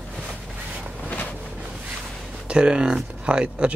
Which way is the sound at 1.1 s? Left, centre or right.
Left.